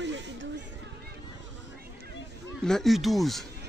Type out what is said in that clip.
La U12.